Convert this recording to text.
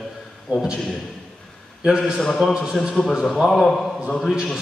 Občini. Jaz bi se na koncu vsem skupaj zahvalil za odlično.